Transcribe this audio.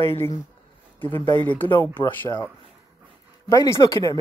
Giving Bailey a good old brush out. Bailey's looking at me.